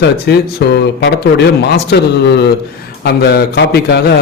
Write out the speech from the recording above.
ஆச்சு. ஸோ படத்தோடைய மாஸ்டர் அந்த காப்பிக்காக.